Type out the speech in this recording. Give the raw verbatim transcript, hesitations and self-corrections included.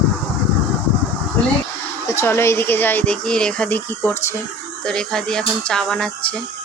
তো চলো এইদিকে যাই, দেখি রেখাদি কি করছে। তো রেখাদি এখন চা বানাচ্ছে।